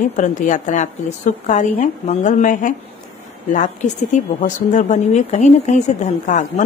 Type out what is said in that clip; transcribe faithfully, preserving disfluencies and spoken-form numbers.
परंतु यात्राएं आपके लिए शुभकारी हैं, मंगलमय है। लाभ की स्थिति बहुत सुंदर बनी हुई है, कहीं न कहीं से धन का आगमन।